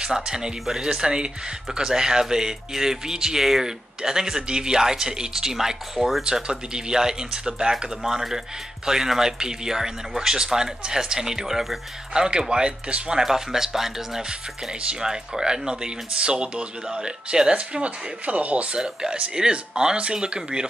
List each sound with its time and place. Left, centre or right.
0.0 s speech: centre
8.0 s speech: centre
12.1 s speech: centre
17.7 s speech: right
19.3 s speech: right